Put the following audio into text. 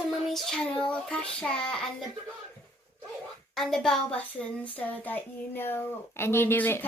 Mummy's channel, press share and the bell button so that you know. And you knew it.